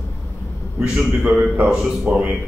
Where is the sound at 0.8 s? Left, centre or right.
Centre.